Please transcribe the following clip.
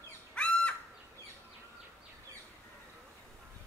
(no speech)